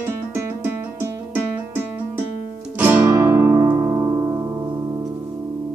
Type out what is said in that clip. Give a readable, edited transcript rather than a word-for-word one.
(no speech)